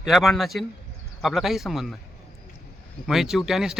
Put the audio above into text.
या भांडणाची आपला काही संबंध नाही. महेश चिवटे आणि.